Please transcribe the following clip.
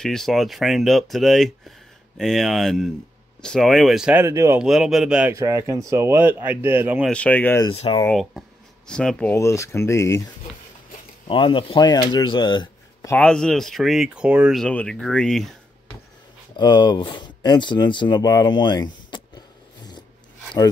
Fuselage framed up today. And so anyways, had to do a little bit of backtracking. So what I did, I'm going to show you guys how simple this can be. On the plans, there's a positive 3/4 of a degree of incidence in the bottom wing, or